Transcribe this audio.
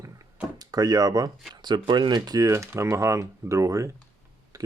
Каяба. Це пильники на Меган 2.